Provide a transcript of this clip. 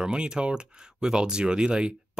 Monitored without zero delay.